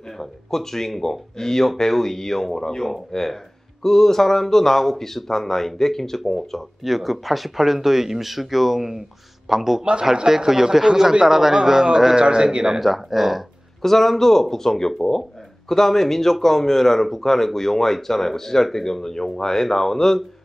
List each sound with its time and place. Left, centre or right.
0.2 s a man's voice: centre
6.8 s speech: centre
12.2 s a man's voice: right
12.4 s speech: centre
12.8 s speech: centre
13.8 s a man's voice: centre